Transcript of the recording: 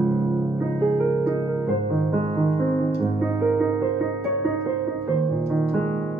(no speech)